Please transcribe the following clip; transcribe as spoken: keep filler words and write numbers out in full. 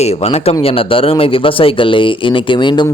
வணக்கம் என தருமை விவசாயிகளே, இன்னைக்கு மீண்டும்.